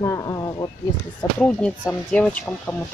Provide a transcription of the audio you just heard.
Вот если сотрудницам, девочкам кому-то.